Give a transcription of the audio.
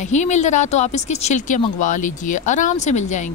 नहीं मिल रहा तो आप इसके छिलके मंगवा लीजिए, आराम से मिल जाएंगे।